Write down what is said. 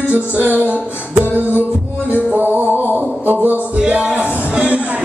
Said that it is appointed for all of us to die.